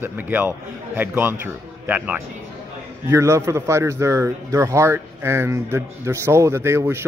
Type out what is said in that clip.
That Miguel had gone through that night. Your love for the fighters, their heart and their soul that they always show.